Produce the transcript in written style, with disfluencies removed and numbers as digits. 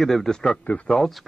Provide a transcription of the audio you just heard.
Negative destructive thoughts.